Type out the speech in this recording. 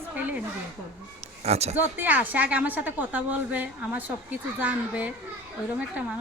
পেলে আমি বিয়ে করবো। আচ্ছা। যদি আসে আগে আমার সাথে কথা বলবে, আমার সবকিছু জানবে, ওইরকম একটা মানুষ।